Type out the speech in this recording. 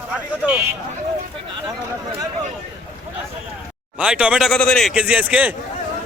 ভাই টমেটো কত করে কেজি আজকে?